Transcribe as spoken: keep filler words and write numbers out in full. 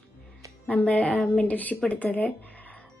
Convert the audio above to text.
Member mentorship എടുത്തത്.